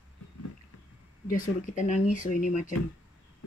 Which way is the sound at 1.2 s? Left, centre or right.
Left.